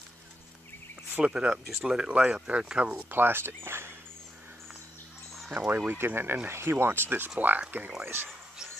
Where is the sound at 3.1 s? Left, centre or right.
Right.